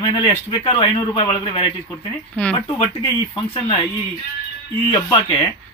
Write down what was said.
ಮನೇಲಿ ಎಷ್ಟು ಬೇಕಾದ್ರೂ 500 ರೂಪಾಯಿ ಒಳಗಡೆ ವೆರೈಟೀಸ್ ಕೊಡ್ತೀನಿ. ಬಟ್ ಒಟ್ಟಿಗೆ ಈ ಫಂಕ್ಷನ್, ಈ ಹಬ್ಬಕ್ಕೆ.